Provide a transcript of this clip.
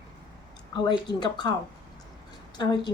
เอาไว้กินกับข้าว เอาไว้กิน